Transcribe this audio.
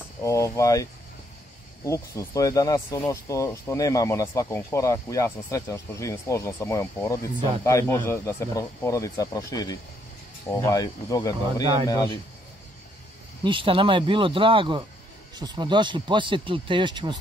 Ovaj, luksuz, to je danas ono što nemamo na svakom koraku. Ja sam srećan što živim složno sa mojom porodicom. Daj Bože da se porodica proširi, ovaj, u dogledno vrijeme, ali. Ništa, nama je bilo drago što smo došli, posjetili te, još ćemo.